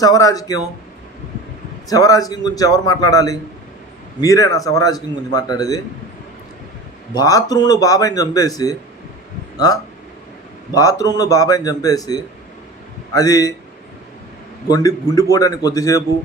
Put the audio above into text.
శవరాజకీయం? శవరాజకీయం గురించి ఎవరు మాట్లాడాలి? మీరేనా శవరాజకీయం గురించి మాట్లాడేది? బాత్రూంలో బాబాయిని చంపేసి, బాత్రూంలో బాబాయిని చంపేసి అది గుండెపోటని కొద్దిసేపు.